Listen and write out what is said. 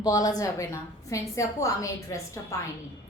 বলা যাবে না ফ্যান্সি আপু আমি এই ড্রেসটা পাইনি।